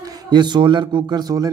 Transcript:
ये solar cooker, solar.